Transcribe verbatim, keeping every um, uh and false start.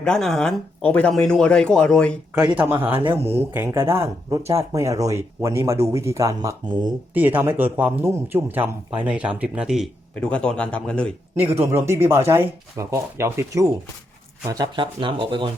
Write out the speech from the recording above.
ร้านอาหารเอาไปทำเมนูอะไรก็อร่อย ใครที่ทำอาหารแล้วหมูแข็งกระด้าง รสชาติไม่อร่อย วันนี้มาดูวิธีการหมักหมู ที่จะทำให้เกิดความนุ่มชุ่มฉ่ำภายใน สามสิบ นาที ไปดูขั้นตอนการทำกันเลย นี่คือส่วนผสมที่พี่บ่าวใช้บ่าวก็เอาทิชชู่ มาซับๆน้ำออกไปก่อน